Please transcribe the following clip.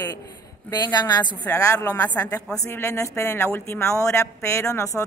Vengan a sufragar lo más antes posible, no esperen la última hora, pero nosotros.